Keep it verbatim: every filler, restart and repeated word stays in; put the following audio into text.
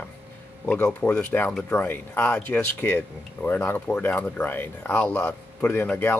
We'll go pour this down the drain. I just kidding. We're not gonna pour it down the drain. I'll uh, put it in a gallon.